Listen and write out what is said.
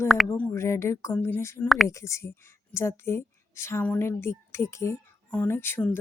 এবং রেডের কম্বিনেশনও রেখেছি, যাতে সামনের দিক থেকে অনেক সুন্দর।